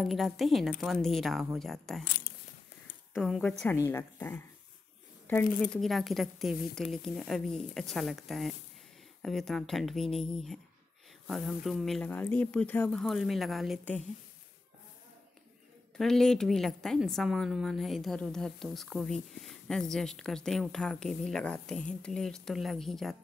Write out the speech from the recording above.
गिराते हैं ना तो अंधेरा हो जाता है, तो हमको अच्छा नहीं लगता है। ठंड में तो गिरा के रखते भी तो, लेकिन अभी अच्छा लगता है, अभी उतना ठंड भी नहीं है। और हम रूम में लगा दिए पोथा, अब हॉल में लगा लेते हैं। थोड़ा लेट भी लगता है ना, सामान वामान है इधर उधर तो उसको भी एडजस्ट करते हैं, उठा के भी लगाते हैं, तो लेट तो लग ही जाता।